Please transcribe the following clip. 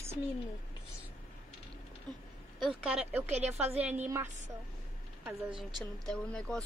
Minutos. Eu queria fazer animação, mas a gente não tem um negócio.